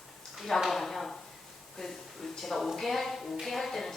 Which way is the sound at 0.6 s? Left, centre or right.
Centre.